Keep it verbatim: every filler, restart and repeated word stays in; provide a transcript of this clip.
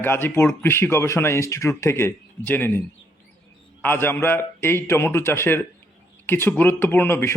গাজীপুর কৃষি গবেষণা ইনস্টিটিউট থেকে জেনে নিন। আজ আমরা এই টমেটো চাষের কিছু গুরুত্বপূর্ণ বিষয়।